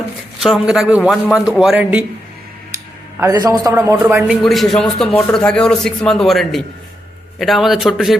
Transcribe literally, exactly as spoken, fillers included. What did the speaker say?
সঙ্গে থাকবে one month warranty. আর যে সমস্ত আমরা মোটর বাইন্ডিং করি, সে সমস্ত মোটর থাকে হলো six month warranty. এটা আমাদের ছোট্ট সেই।